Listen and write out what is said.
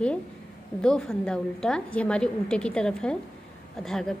दो फंदा उल्टा, ये हमारे उल्टे की तरफ है और धागा।